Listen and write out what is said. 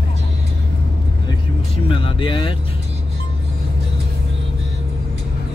Takže musíme nadjet.